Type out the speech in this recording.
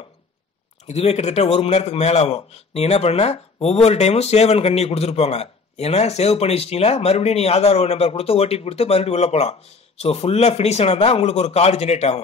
இதுவே கிட்டத்தட்ட ஒரு மணி நேரத்துக்கு மேலே ஆகும். நீங்கள் என்ன பண்ணால் ஒவ்வொரு டைமும் save and continue கொடுத்துட்டு போங்க. ஏன்னா சேவ் பண்ணி வச்சிட்டீங்களா மறுபடியும் நீங்கள் ஆதார் நம்பர் கொடுத்து ஓடிபி கொடுத்து மறுபடியும் உள்ளே போகலாம். ஸோ ஃபுல்லாக ஃபினிஷ் ஆனால் தான் உங்களுக்கு ஒரு கார்டு ஜென்ரேட் ஆகும்.